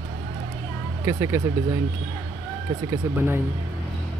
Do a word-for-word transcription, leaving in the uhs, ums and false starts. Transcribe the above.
कैसे कैसे डिज़ाइन की, कैसे कैसे बनाई।